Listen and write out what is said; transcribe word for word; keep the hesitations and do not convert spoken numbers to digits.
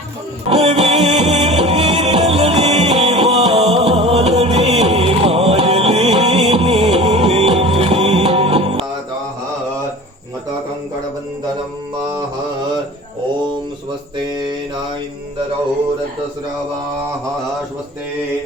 મતકંકણબંધનમ. ઓમ સ્વસ્તે ન ઇન્દ્રો રથસ્રવાઃ સ્વસ્તે.